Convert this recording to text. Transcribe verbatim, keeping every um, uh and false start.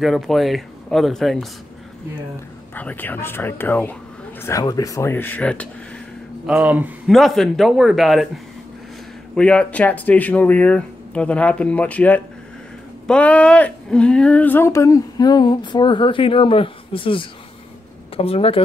Gonna play other things. Yeah. Probably Counter-Strike Go, because that would be funny as shit. Um, nothing. Don't worry about it. We got chat station over here. Nothing happened much yet. But here's hoping, you know, for Hurricane Irma. This is comes and wreck us.